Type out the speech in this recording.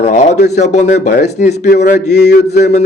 Радуйся, бо небесні співрадіють.